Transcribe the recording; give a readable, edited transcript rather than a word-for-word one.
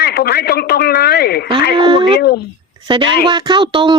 ผมให้ตรงๆ เลย ให้คู่เดียว แสดงว่าเข้าตรง